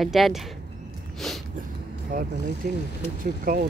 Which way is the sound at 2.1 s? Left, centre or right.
Right.